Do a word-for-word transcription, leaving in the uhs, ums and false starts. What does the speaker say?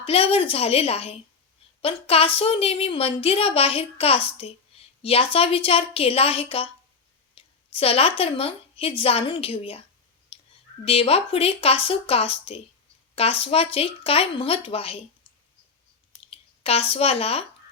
आपल्यावर झालेला आहे. पण कासव नेहमी मंदिराबाहेर का असते याचा विचार केला आहे का? चला तर मग हे जाणून घेऊया. देवापुढे कासव का असते? कासवाचे काय महत्त्व आहे? कासवाला.